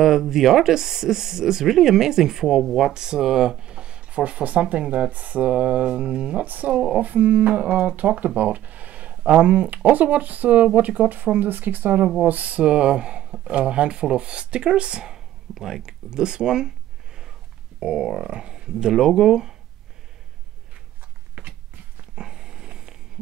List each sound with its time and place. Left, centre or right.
0.0 s speech: centre
2.9 s speech: centre
5.1 s speech: right
6.4 s speech: right
6.7 s speech: right
7.0 s speech: right
8.4 s a sound: right
9.1 s speech: right
15.1 s a sound: centre
17.7 s speech: centre
21.4 s a sound: right
22.1 s a sound: right